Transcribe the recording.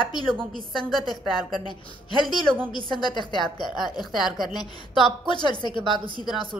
Happy लोगों की संगत इख्तियार कर लें, हेल्दी लोगों की संगत इख्तियार कर लें, तो आप कुछ अरसे के बाद उसी तरह।